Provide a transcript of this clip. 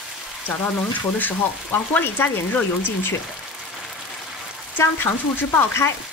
搅到浓稠的时候，往锅里加点热油进去，将糖醋汁爆开。